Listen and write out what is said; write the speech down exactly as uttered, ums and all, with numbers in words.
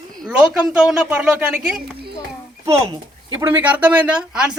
లోకంతో ఉన్న పరలోకానికి పోము. ఇప్పుడు మీకు అర్థమైందా ఆన్సర్?